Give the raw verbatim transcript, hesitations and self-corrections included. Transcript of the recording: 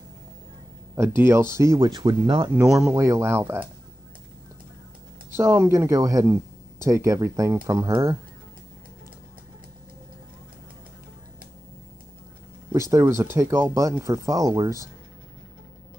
A D L C, which would not normally allow that. So I'm gonna go ahead and take everything from her. Wish there was a take all button for followers.